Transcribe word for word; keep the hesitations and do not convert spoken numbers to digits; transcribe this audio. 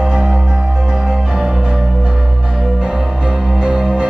(no speech)